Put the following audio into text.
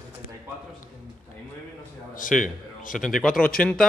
74, 79, no sé ahora. Sí, 74, 80.